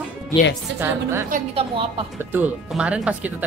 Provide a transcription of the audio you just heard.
Yes, Kita sudah karena menemukan kita mau apa. Betul. Kemarin pas kita